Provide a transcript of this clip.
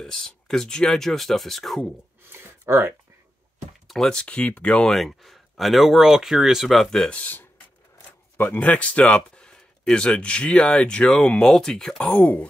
This, because G.I. Joe stuff is cool. All right, let's keep going. I know we're all curious about this, but next up is a G.I. Joe multi... Oh,